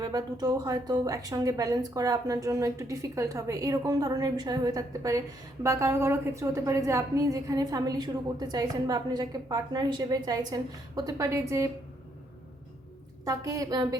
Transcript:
বা দুটো হয়তো একসঙ্গে ব্যালেন্স করা আপনার জন্য একটু ডিফিকাল্ট হবে, এরকম ধরনের বিষয় হয়ে থাকতে পারে। বা কারো কারো ক্ষেত্রে হতে পারে যে আপনি যেখানে ফ্যামিলি শুরু করতে চাইছেন বা আপনি যাকে পার্টনার হিসেবে চাইছেন, হতে পারে যে তাকে।